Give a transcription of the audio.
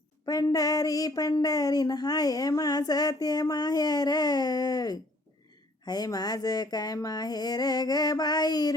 पंढरी पंढरीन हाय माझं ते माहेर, हाय माझं काय माहेर ग बाई.